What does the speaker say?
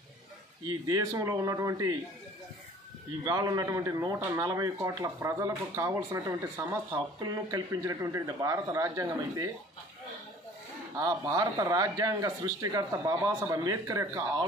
ఈ దేశంలో ఉన్నటువంటి ఇవాళ ఉన్నటువంటి 140 కోట్ల ప్రజలకు కావలసినటువంటి సమస్త హక్కులను కల్పించినటువంటి భారత రాజ్యాంగం అయితే, ఆ భారత రాజ్యాంగ సృష్టికర్త బాబాసాహెబ్ అంబేద్కర్ యొక్క.